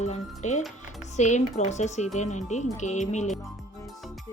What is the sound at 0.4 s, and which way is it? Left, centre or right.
Speech, left.